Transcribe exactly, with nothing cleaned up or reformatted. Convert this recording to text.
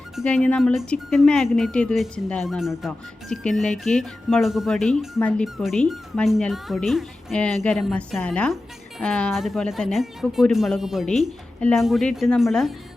ഇത് കഴിഞ്ഞ് നമ്മൾ ചിക്കൻ മാഗ്നേറ്റ് ചെയ്ത് വെച്ചിട്ടുണ്ടായിരുന്നതാണ് കേട്ടോ. ചിക്കനിലേക്ക് മുളക് പൊടി, മല്ലിപ്പൊടി, മഞ്ഞൾപ്പൊടി, ഗരം മസാല, അതുപോലെ തന്നെ കുരുമുളക് പൊടി എല്ലാം കൂടി ഇട്ട് നമ്മൾ.